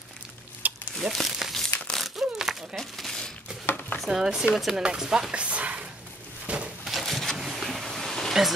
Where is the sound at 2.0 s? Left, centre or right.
Centre.